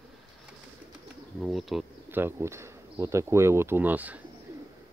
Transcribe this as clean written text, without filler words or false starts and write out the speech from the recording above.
Ну вот так вот. Вот такое вот у нас.